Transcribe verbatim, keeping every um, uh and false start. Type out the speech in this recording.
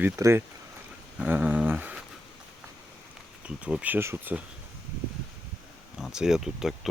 Вітри. Е, Тут взагалі що це? А, це я тут так.